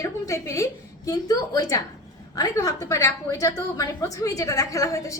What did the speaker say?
এরকম টাইপেরই, কিন্তু ওইটা না। অনেকে ভাবতে পারে আপু এটা তো মানে প্রথমেই যেটা দেখালা হয়তো।